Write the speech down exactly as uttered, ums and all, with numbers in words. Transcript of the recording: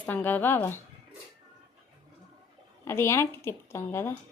కదా బాబా, అది వెనక్కి తిప్పుతాం కదా.